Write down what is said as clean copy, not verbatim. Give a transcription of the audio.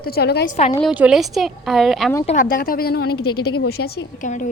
তো চলো guys, finally ও চলে এসছে। আর এমন একটা ভাব দেখাতে হবে যেন অনেক রেগে টেগে বসে আছি। ক্যামেরাটা।